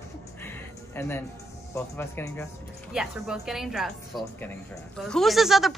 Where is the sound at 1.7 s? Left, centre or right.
Centre.